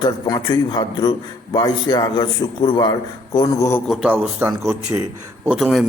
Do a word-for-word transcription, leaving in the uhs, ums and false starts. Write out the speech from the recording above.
অর্থাৎ পাঁচই ভাদ্র বাইশে আগস্ট শুক্রবার কোন গ্রহ কোথাও অবস্থান করছে। প্রথমে।